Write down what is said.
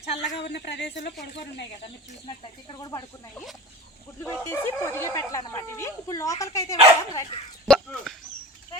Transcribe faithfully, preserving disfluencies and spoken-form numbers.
చల్లగా ఉన్న ప్రదేశంలో పడుకొని ఉన్నాయి కదా, మీరు చూసినట్లయితే ఇక్కడ కూడా పడుకున్నాయి. గుడ్లు పెట్టేసి పొదిగే పెట్టలు అనమాట ఇవి. ఇప్పుడు లోపలికైతే వెళ్దాం రండి.